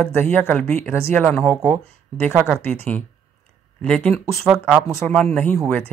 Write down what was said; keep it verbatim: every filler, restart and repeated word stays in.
दहिया कल्बी रज़ी अल्लाह अन्हु को देखा करती थीं, लेकिन उस वक्त आप मुसलमान नहीं हुए थे।